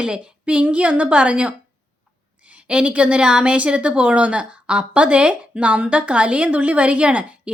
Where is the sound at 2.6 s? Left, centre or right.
Right.